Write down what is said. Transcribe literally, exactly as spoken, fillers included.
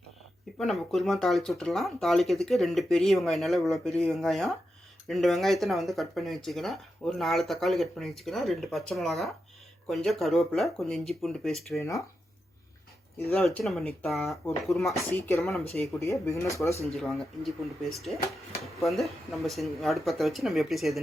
இப்போ நம்ம குருமா தாளிச்சு விட்டுறலாம். தாளிக்கிறதுக்கு ரெண்டு பெரிய வெங்காயம், நல்லா இவ்வளோ பெரிய வெங்காயம், ரெண்டு வெங்காயத்தை நான் வந்து கட் பண்ணி வச்சுக்கிறேன். ஒரு நாலு தக்காளி கட் பண்ணி வச்சுக்கிறேன். ரெண்டு பச்சை மிளகா, கொஞ்சம் கருவேப்பிலை, கொஞ்சம் இஞ்சி பூண்டு பேஸ்ட் வேணும். இதுதான் வச்சு நம்ம இன்றைக்கி தா ஒரு குருமா சீக்கிரமாக நம்ம செய்யக்கூடிய, பிகினர்ஸ் கூட செஞ்சுருவாங்க இஞ்சி பூண்டு பேஸ்ட்டு. இப்போ வந்து நம்ம செஞ்சு அடுப்பத்தை வச்சு நம்ம எப்படி செய்யுதுன்னு.